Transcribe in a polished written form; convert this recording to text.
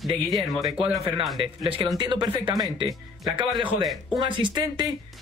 De Guillermo, de Cuadra Fernández. Es que lo entiendo perfectamente. Le acabas de joder un asistente.